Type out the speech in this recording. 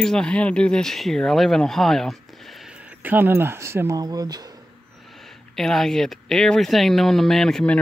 Reason I had to do this here, I live in Ohio, kind of in the semi-woods, and I get everything known to man to come in.